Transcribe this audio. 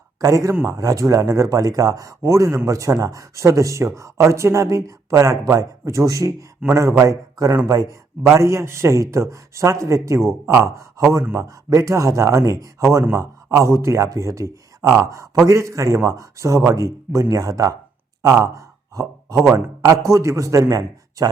કાર્યક્રમમાં રાજુલા નગરપાલિકા ward number 6ના સદસ્ય અર્ચનાબેન પરાગભાઈ જોશી, મનહરભાઈ કરણભાઈ બારિયા સહિત સાત વ્યક્તિઓ આ હવનમાં બેઠા હતા અને હવનમાં આહુતિ આપી હતી. આ ભગીરથ કાર્યમાં સહભાગી બન્યા હતા. આ હવન આખો દિવસ દરમિયાન ચાલ્યો.